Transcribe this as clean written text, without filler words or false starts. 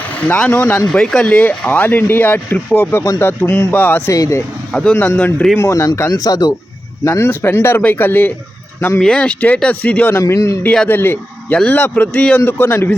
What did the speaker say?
ನಾನು ನನ್ನ ಬೈಕಲ್ಲಿ all India trip ಹೋಗ್ಬೇಕು ಅಂತ ತುಂಬ ಆಸೆ ಇದೆ. ಅದು ನನ್ನೊಂದು ಡ್ರೀಮು, ನನ್ನ ಕನಸದು. ನನ್ನ ಸ್ಪ್ಲೆಂಡರ್ ಬೈಕಲ್ಲಿ ನಮ್ಮ ಏನು ಸ್ಟೇಟಸ್ ಇದೆಯೋ ನಮ್ಮ ಇಂಡಿಯಾದಲ್ಲಿ ಎಲ್ಲ ಪ್ರತಿಯೊಂದಕ್ಕೂ ನಾನು.